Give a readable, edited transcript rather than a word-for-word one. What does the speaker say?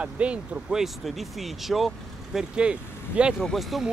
Dentro questo edificio, perché dietro questo muro.